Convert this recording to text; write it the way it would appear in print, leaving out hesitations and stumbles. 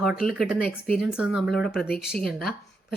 ഹോട്ടലിൽ കിട്ടുന്ന എക്സ്പീരിയൻസ് ഒന്നും നമ്മളിവിടെ പ്രതീക്ഷിക്കേണ്ട.